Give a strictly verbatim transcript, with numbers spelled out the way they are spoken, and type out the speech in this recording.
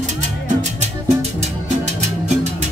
(no speech)